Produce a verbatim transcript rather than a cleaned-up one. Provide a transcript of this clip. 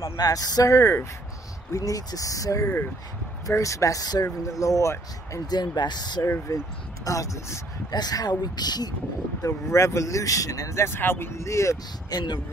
My mind, serve. We need to serve. First by serving the Lord and then by serving others. That's how we keep the revolution, and that's how we live in the